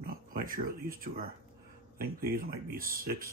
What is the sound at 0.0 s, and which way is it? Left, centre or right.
Speech, right.